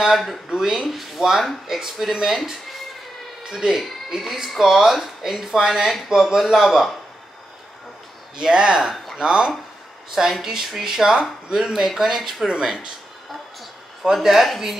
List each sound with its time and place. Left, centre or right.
0.0 s speech: centre
8.4 s speech: centre
8.9 s a sound: centre
9.2 s speech: centre
12.4 s speech: centre
14.0 s speech: centre